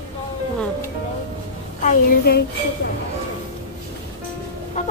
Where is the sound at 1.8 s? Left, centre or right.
Left.